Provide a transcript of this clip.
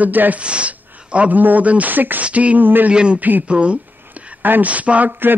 The deaths of more than 16 million people and sparked.